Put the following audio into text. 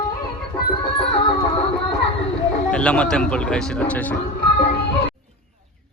Yellamma temple guys ఇది వచ్చేసి.